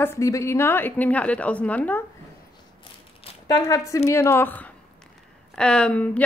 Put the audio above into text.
Hast, liebe Ina. Ich nehme hier alles auseinander. Dann hat sie mir noch, ja,